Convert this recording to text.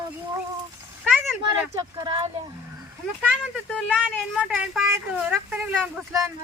काय झालं तुला? मला चक्कर आल्या. मग काय म्हणतो तू, लहान आहे मोठा आहे, पायात रक्त निघलं, घुसलं.